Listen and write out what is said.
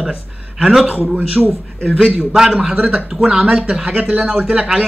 بس. هندخل ونشوف الفيديو بعد ما حضرتك تكون عملت الحاجات اللي أنا قلت لك عليها.